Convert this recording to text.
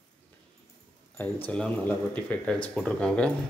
Tiles எல்லாம் நல்லா vitrified tiles போட்டிருக்காங்க.